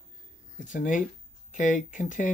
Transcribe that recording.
It's an 8K